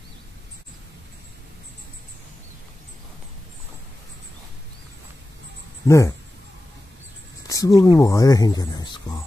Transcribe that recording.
ねえ。つぼみも会えへんじゃないですか。